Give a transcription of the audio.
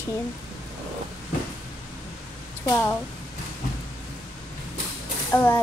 12, 11.